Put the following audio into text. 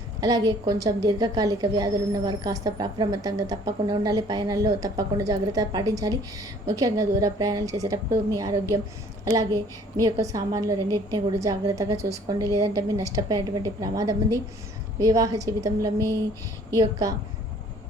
అలాగే కొంచెం దీర్ఘకాలిక వ్యాధులు ఉన్నవారు కాస్త అప్రమత్తంగా తప్పకుండా ఉండాలి. ప్రయాణాల్లో తప్పకుండా జాగ్రత్త పాటించాలి. ముఖ్యంగా దూర ప్రయాణాలు చేసేటప్పుడు మీ ఆరోగ్యం అలాగే మీ యొక్క సామాన్లు రెండింటినీ కూడా జాగ్రత్తగా చూసుకోండి. లేదంటే మీరు నష్టపోయేటువంటి ప్రమాదం ఉంది. వివాహ జీవితంలో మీ యొక్క.